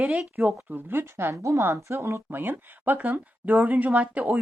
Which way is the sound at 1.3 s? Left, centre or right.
Right.